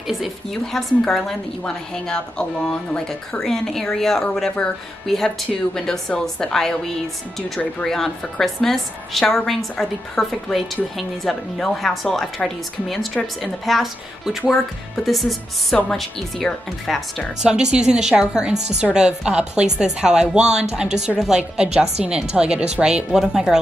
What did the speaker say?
Is if you have some garland that you want to hang up along like a curtain area or whatever, we have two windowsills that I always do drapery on for Christmas. Shower rings are the perfect way to hang these up, no hassle. I've tried to use command strips in the past, which work, but this is so much easier and faster. So I'm just using the shower curtains to sort of place this how I want. I'm just sort of like adjusting it until I get it just right. One of my